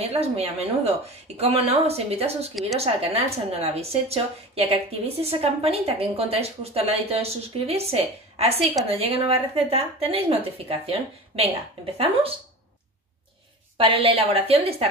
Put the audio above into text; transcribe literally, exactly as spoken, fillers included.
Muy a menudo. Y como no, os invito a suscribiros al canal si aún no lo habéis hecho y a que activéis esa campanita que encontráis justo al ladito de suscribirse. Así cuando llegue nueva receta tenéis notificación. Venga, ¿empezamos? Para la elaboración de esta